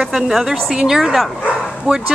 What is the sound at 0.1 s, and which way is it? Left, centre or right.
A woman's voice, centre.